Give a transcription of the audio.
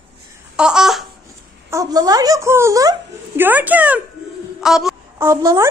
Aa! Ablalar yok oğlum. Görkem. Ablalar.